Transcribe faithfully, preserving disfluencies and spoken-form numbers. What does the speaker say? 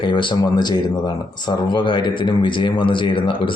കൈവശം വന്നു ചേരുന്നതാണ്. സർവ്വകാര്യത്തിനും വിജയം വന്നു ചേരുന്ന ഒരു.